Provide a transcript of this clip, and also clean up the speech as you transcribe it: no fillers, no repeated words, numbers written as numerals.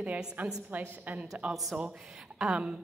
There's Unsplash and also